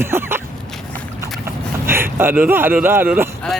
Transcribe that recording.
อ่ะดูท่าดูท่าดูท่า อะไร